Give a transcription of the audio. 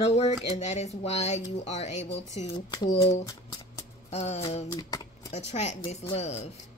Work, and that is why you are able to attract this love.